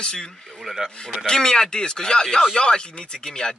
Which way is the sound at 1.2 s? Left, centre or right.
Centre.